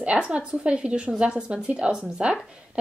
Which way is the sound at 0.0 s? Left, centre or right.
Centre.